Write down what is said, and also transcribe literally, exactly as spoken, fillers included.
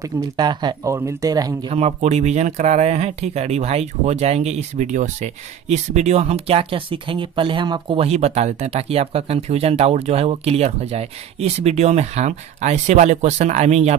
मिलता है और मिलते रहेंगे। हम आपको रिवीजन करा रहे हैं, ठीक है, रिवाइज हो जाएंगे इस वीडियो से। इस वीडियो हम क्या क्या सीखेंगे पहले हम आपको वही बता देते हैं ताकि आपका कंफ्यूजन डाउट जो है वो क्लियर हो जाए। इस वीडियो में हम ऐसे वाले question I mean या।